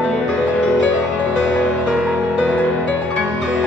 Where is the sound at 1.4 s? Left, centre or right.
Centre.